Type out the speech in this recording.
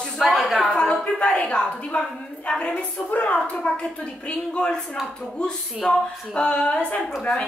Più variegato. Farlo più variegato, tipo avrei messo pure un altro pacchetto di Pringles, un altro gusto, sempre ovviamente.